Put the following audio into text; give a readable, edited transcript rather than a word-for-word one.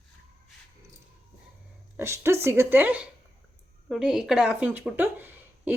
ಅಷ್ಟು ಸಿಗುತ್ತೆ ನೋಡಿ. ಈ ಕಡೆ ಹಾಫ್ ಇಂಚ್ ಬಿಟ್ಟು ಈ.